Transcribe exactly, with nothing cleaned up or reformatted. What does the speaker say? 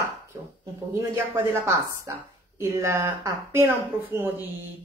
Un pochino di acqua della pasta, il, appena un profumo di,